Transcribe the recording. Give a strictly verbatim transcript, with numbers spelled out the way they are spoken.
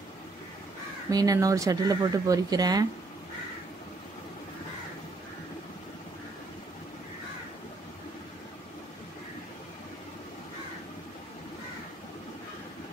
மீனை இன்னொரு சட்டியில் போட்டு பொரிக்கிறேன்.